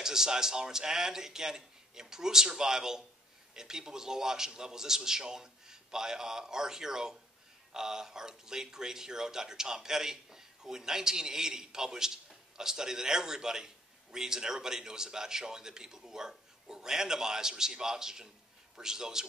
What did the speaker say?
Exercise tolerance, and again, improve survival in people with low oxygen levels. This was shown by our hero, our late great hero, Dr. Tom Petty, who in 1980 published a study that everybody reads and everybody knows about, showing that people who were randomized to receive oxygen versus those who